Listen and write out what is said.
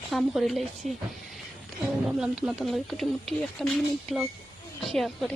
কাম করি লাইছি। তো ভাবলাম তোমাদের লগে কুটিমুটি একটা mini blog share করি।